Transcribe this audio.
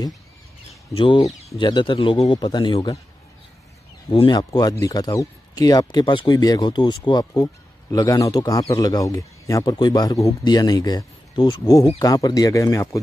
जो ज़्यादातर लोगों को पता नहीं होगा, वो मैं आपको आज दिखाता हूँ कि आपके पास कोई बैग हो तो उसको आपको लगाना हो तो कहाँ पर लगाओगे। यहाँ पर कोई बाहर को हुक दिया नहीं गया, तो वो हुक कहाँ पर दिया गया मैं आपको।